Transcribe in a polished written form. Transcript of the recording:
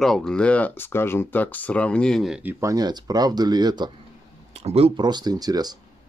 Для, скажем так, сравнения и понять, правда ли это. Был просто интерес.